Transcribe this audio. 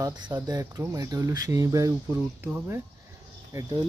ছাদে এক রুম। এটা হলো সিঁড়ি বাই উপরে উঠতে হবে। এটা হলো।